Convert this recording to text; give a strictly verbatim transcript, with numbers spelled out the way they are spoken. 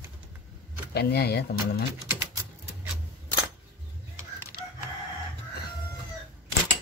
Pennya ya teman-teman.